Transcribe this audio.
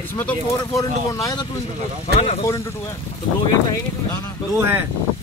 इसमें तो 4 into 4 ना है, तो 2 into 2, 4 into 2 है। तो दो गियर तो है ही नहीं। ना, दो है।